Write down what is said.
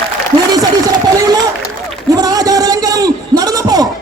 VD. സതീശനെ പോലെയുള്ള ഇവിടെ ആചാരലംഘനം നടന്നപ്പോ.